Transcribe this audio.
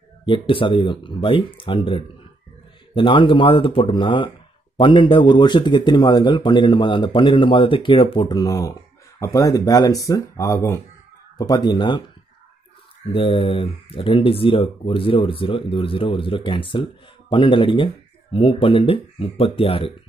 8% by 100. இந்த 4 மாதத்தை போட்டோம்னா 12 ஒரு வருஷத்துக்கு எத்தனை மாதங்கள்? 12 மாதம். அந்த 12 மாதத்தை கீழே போட்டுடணும். அப்போ தான் இது பேலன்ஸு ஆகும். இப்போ பார்த்தீங்கன்னா இந்த 2 0 ஒரு 0 ஒரு 0, இது ஒரு 0 ஒரு 0 கேன்சல். 12 அடிங்க, 3 12 36.